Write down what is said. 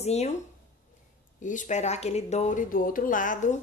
E esperar que ele doure do outro lado.